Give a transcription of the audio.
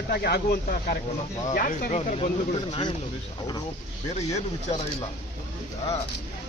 ಆಗುವಂತಹ ಕಾರ್ಯಕ್ರಮ. ಯಾಕೆ ಸರ್ ಈ ಥರ ಗೊಂದಲಗಳು? ಅವರು ಬೇರೆ ಏನು ವಿಚಾರ ಇಲ್ಲ ಈಗ.